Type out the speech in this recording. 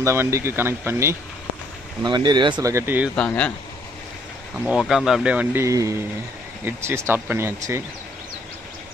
அந்த வண்டிக்கு கனெக்ட் பண்ணி அந்த வண்டி ரிவர்ஸில் கட்டி இழுத்தாங்க. நம்ம உக்காந்து அப்படியே வண்டி இடித்து ஸ்டார்ட் பண்ணியாச்சு.